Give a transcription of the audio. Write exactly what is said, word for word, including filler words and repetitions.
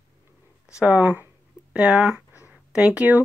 So, yeah, thank you.